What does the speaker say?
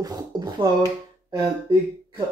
Opgevouwen. En ik ga.